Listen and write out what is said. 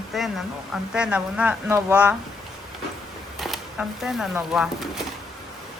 Антена, ну, антена, вона нова. Антена нова.